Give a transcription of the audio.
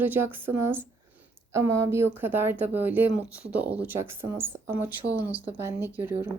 Ama bir o kadar da böyle mutlu da olacaksınız. Ama çoğunuzda ben ne görüyorum?